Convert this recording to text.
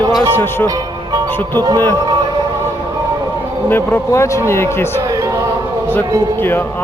Сподівався, що тут не проплачені якісь закупки,